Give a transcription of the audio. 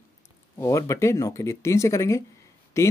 और बटे 9 के लिए 3 से करेंगे, 3।